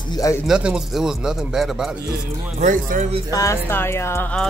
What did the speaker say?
It was nothing bad about it. It was great service. 5 star, y'all. All